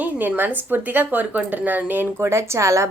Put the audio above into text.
నేను మనస్ఫూర్తిగా కోరుకుంటున్నాను. నేను కూడా చాలా.